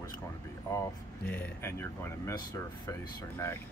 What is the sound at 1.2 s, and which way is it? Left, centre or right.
Speech, centre.